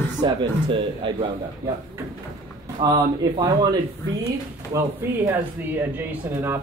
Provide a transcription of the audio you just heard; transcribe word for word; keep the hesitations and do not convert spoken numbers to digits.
Seven to, I'd round up, yep. Um, if I wanted phi, well, phi has the adjacent and opposite.